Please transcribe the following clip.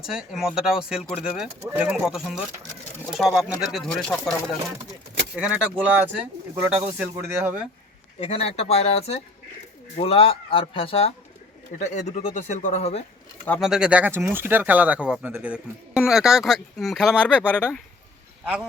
আছে, এই মদ্দাটাও সেল করে দেবে। দেখুন কত সুন্দর, সব আপনাদেরকে ধরে শখ করাবো। দেখুন এখানে একটা গোলা আছে, এই গোলাটাকেও সেল করে দেওয়া হবে। এখানে একটা পায়রা আছে, গোলা আর ফ্যাসা, এটা এ দুটোকে তো সেল করা হবে। তো আপনাদেরকে দেখাচ্ছি মুশকিটার খেলা দেখাবো আপনাদেরকে। দেখুন কাকা খেলা মারবে পায়রাটা? এখন।